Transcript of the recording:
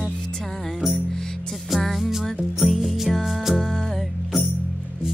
Time to find what we are.